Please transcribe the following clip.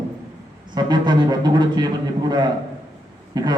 సభ్యత్వాన్ని రద్దు కూడా చేయమని చెప్పి కూడా ఇక్కడ.